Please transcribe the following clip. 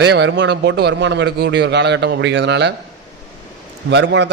வருமானம் போட்டு வருமானம் எடுக்கக்கூடிய ஒரு காலகட்டம் அப்படிங்கிறதுனால வருமானத்தை.